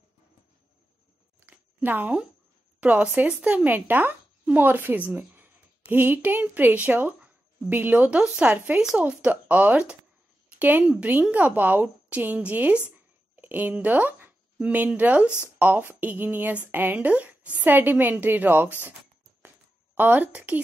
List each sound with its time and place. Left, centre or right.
1.4 s a sound: right
2.8 s a woman's voice: centre
20.0 s speech: right